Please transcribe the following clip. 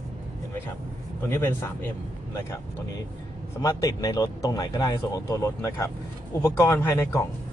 เห็นไหมครับ ตรงนี้เป็น 3M นะครับ ตรงนี้สามารถติดในรถตรงไหนก็ได้ในส่วนของตัวรถนะครับ อุปกรณ์ภายในกล่อง